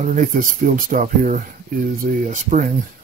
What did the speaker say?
Underneath this field stop here is a spring.